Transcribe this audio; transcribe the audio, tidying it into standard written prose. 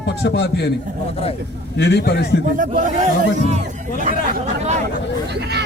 పక్షపాతి అని. ఇది పరిస్థితి. కాబట్టి.